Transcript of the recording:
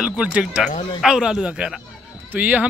बिल्कुल ठीक ठाक। और आलू का कहना। तो ये हम।